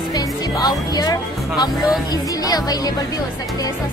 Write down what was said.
Expensive out here, हम लोग easily available भी हो सकते हैं।